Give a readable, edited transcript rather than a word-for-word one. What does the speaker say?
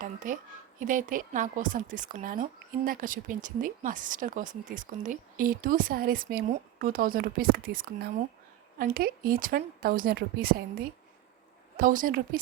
అంతే. ఇదైతే నా కోసం తీసుకున్నాను. ఇందాక చూపించింది మా సిస్టర్ కోసం తీసుకుంది. ఈ 2 శారీస్ మేము 2000 రూపీస్కి తీసుకున్నాము. అంటే each one 1000 rupees అయింది. 1000 రూపీస్.